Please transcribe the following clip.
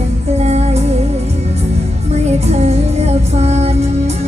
ไกล ไม่เคยเลิกฝัน